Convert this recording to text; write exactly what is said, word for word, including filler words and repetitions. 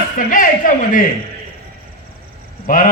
सगळ्या याच्यामध्ये बारा.